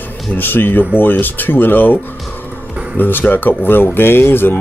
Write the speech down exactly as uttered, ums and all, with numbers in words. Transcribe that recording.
You see your boy is two and oh. Then it's got a couple available games, and